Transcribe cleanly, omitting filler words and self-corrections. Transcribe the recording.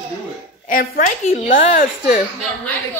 And Frankie loves to.